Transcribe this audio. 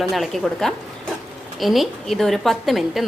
ഒന്ന് ഇളക്കി കൊടുക്കാം. ഇനി ഇതൊരു 10 മിനിറ്റ്.